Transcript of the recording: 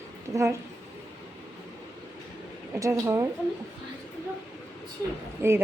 ধর, এটা ধর। এই।